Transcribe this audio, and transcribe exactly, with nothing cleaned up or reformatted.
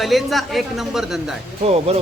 कलेचा एक नंबर धंदा आहे. हो, बरोबर.